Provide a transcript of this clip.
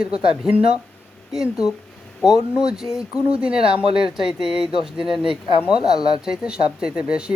কথা ভিন্ন, কিন্তু অন্য যে কোনো দিনের আমলের চাইতে এই 10 দিনের নেক আমল আল্লাহর চাইতে সবচাইতে বেশি।